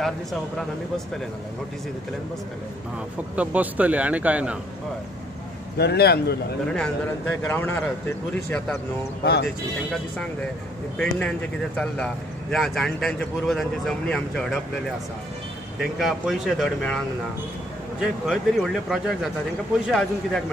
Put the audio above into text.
4 दिसां उपरांत आमी बसतले, नाल्यार नोटीसी दितले आनी बसतले. हां, फक्त बसतले आनी काय ना. हय. धरणे आंदोलन. धरणे आंदोलन. ते ग्रावंडार ते ट्युरिस्ट येतात न्हू परदेशी, तांकां दिसांक जाय पेडण्यान जे कितें चल्लां, ज्या जाणट्यांचे पुर्वजांचे जमनी आमचे हडपलेले आसा, तांकां पयशे धड मेळांक ना. जे खंय तरी व्हडले प्रोजेक्ट जाता तांकां पयशे अजून कित्याक?